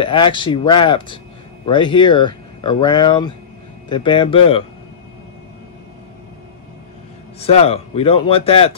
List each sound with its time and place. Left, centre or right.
0.0 s speech: centre
7.3 s speech: left